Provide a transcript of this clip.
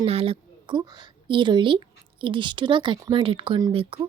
4 ಈರುಳ್ಳಿ, ಇದಿಷ್ಟನ್ನ ಕಟ್ ಮಾಡಿ ಇಟ್ಕೊಳ್ಬೇಕು.